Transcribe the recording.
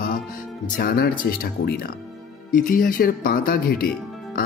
জানার চেষ্টা করি না। ইতিহাসের পাতা ঘেঁটে।